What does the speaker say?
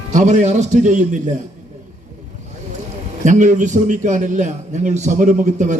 അവരെ അറസ്റ്റ് ചെയ്യുന്നില്ല. ഞങ്ങൾ വിശ്രമിക്കാനല്ല, ഞങ്ങൾ സമരമുഖത്ത്.